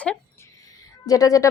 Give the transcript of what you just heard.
যেটা যেটা।